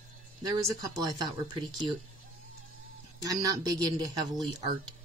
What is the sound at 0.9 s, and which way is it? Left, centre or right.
Speech, centre.